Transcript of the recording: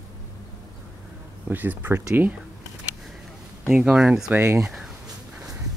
Which is pretty. And you go around this way.